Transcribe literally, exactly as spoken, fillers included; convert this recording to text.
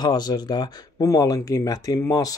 Hazırda bu malın qiyməti mal.